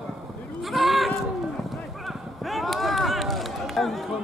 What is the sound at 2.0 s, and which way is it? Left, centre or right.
Run, centre.